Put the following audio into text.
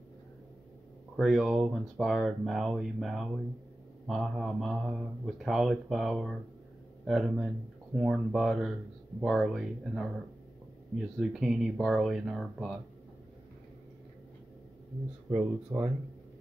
Creole inspired Mahi Mahi, Maha Maha with cauliflower, edamame, corn butters, barley, and herb, zucchini, barley, and herb butter. This is what it looks like.